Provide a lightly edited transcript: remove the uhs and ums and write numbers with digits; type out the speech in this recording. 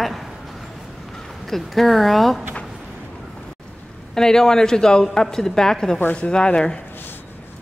Good girl. And I don't want her to go up to the back of the horses either.